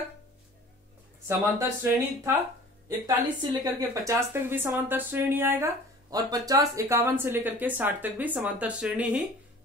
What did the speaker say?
समांतर श्रेणी था, 41 से लेकर के 50 तक भी समांतर श्रेणी आएगा और 50 51 से लेकर के 60 तक भी समांतर श्रेणी ही।